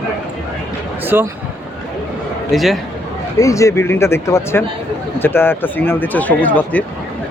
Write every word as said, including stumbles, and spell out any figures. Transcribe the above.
So এই যে এই যে বিল্ডিংটা দেখতে পাচ্ছেন, যেটা একটা সিগন্যাল দিচ্ছে সবুজ বাতির।